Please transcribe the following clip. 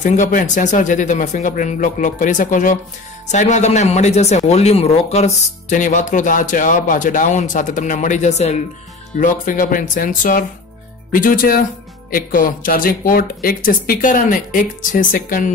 Fingerprint sensor, જેથી તમે fingerprint લોક કરી શકો છો. સાઈડમાં તમને મળી જશે વોલ્યુમ રોકર્સ, જેની વાત કરું તો આ છે અપ, આ છે ડાઉન. સાથે તમને મળી જશે લોક ફિંગરપ્રિન્ટ સેન્સર. બીજું છે એક ચાર્જિંગ પોર્ટ, એક છે સ્પીકર અને એક છે સેકન્ડ.